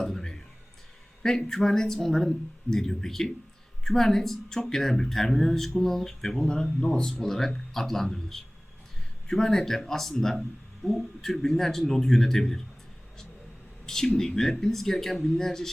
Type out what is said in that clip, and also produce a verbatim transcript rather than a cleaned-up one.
Adını veriyor. Ve Kubernetes onların ne diyor peki? Kubernetes çok genel bir terminoloji kullanılır ve bunlara nodes olarak adlandırılır. Kubernetes'ler aslında bu tür binlerce node'u yönetebilir. Şimdi yönetmeniz gereken binlerce.